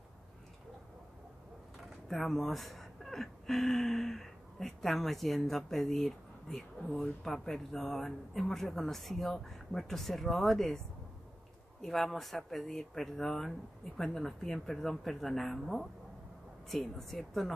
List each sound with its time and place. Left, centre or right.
2.0 s speech: centre
11.8 s speech: centre